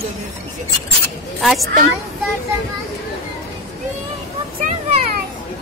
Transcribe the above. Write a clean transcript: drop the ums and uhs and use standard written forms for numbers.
Açtım.